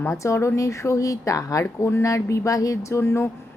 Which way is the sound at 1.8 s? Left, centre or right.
Left.